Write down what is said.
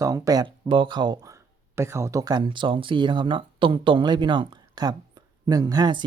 28 บ่เข้า ไปเข้าตัวกัน 24 นะครับเนาะ ตรงๆ เลยพี่น้องครับ 154